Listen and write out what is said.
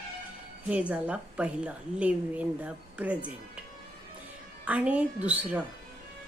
हे झालं पहिलं, live in the present. आणि दुसरं.